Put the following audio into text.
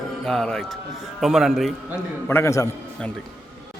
Right, ரொம்ப நன்றி. வணக்கம் சாமி. நன்றி.